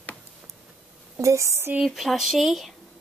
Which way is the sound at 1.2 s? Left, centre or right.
Right.